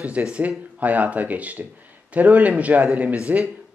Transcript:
Füzesi hayata geçti. Terörle mücadelemizi